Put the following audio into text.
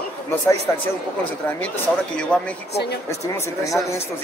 Nos ha distanciado un poco los entrenamientos. Ahora que llegó a México, estuvimos entrenando en estos